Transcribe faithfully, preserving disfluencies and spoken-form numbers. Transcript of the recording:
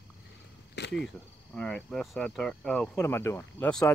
Jesus. All right, left side target. Oh, what am I doing? Left side.